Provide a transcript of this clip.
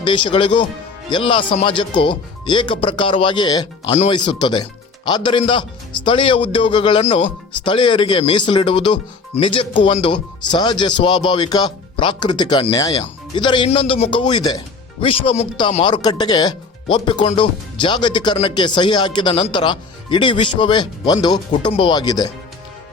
ದೇಶಗಳಿಗೂ ಎಲ್ಲ ಸಮಾಜಕ್ಕೂ ಏಕಪ್ರಕಾರವಾಗಿಯೇ ಅನ್ವಯಿಸುತ್ತದೆ. ಆದ್ದರಿಂದ ಸ್ಥಳೀಯ ಉದ್ಯೋಗಗಳನ್ನು ಸ್ಥಳೀಯರಿಗೆ ಮೀಸಲಿಡುವುದು ನಿಜಕ್ಕೂ ಒಂದು ಸಹಜ, ಸ್ವಾಭಾವಿಕ, ಪ್ರಾಕೃತಿಕ ನ್ಯಾಯ. ಇದರ ಇನ್ನೊಂದು ಮುಖವೂ ಇದೆ. ವಿಶ್ವ ಮುಕ್ತ ಮಾರುಕಟ್ಟೆಗೆ ಒಪ್ಪಿಕೊಂಡು ಜಾಗತೀಕರಣಕ್ಕೆ ಸಹಿ ಹಾಕಿದ ನಂತರ ಇಡೀ ವಿಶ್ವವೇ ಒಂದು ಕುಟುಂಬವಾಗಿದೆ.